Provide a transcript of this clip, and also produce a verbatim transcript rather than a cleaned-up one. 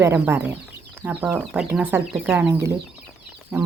വിവരം പറയാം. അപ്പോൾ പറ്റുന്ന സ്ഥലത്തേക്കാണെങ്കിൽ.